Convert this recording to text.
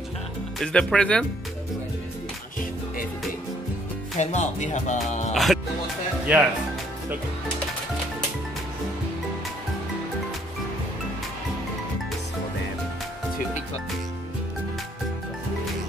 Is that present? Every day. Cannot. We have a. Yes. For them to because.